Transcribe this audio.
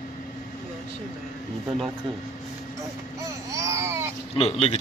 Yeah, she mad. You better not cuss. Look at.